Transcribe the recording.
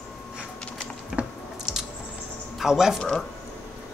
However,